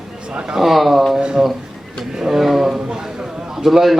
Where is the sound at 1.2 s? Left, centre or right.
Right.